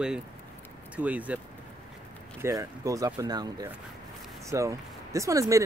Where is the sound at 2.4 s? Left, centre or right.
Centre.